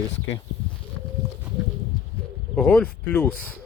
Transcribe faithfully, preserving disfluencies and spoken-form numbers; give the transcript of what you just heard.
Диски. Гольф Плюс.